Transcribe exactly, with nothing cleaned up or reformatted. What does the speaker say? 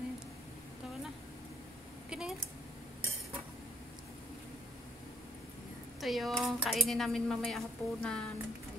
Tawa na. Okay na yan. Ito yung kainin namin mamaya hapunan.